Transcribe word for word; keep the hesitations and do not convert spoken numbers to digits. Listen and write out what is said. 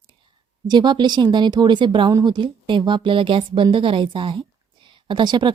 जेव्हा आपले शेंगदाणे थोडेसे ब्राऊन होतील तेव्हा आपल्याला गॅस बंद करायचा आहे. आता अशा प्रकारे.